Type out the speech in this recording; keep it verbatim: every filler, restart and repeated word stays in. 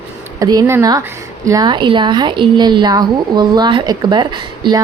அது என்னன்னா, லா இலாஹ இல்லல்லாஹு வல்லாஹு அக்பர் லா.